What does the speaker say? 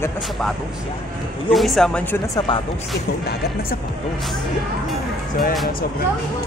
Dagat na sapatos. Yung isa, mansyon ng sapatos. Ito, dagat ng sapatos. So ayan, sobrang.